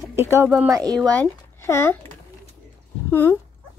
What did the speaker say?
Ikaw ba maiwan? Ha? Hmm?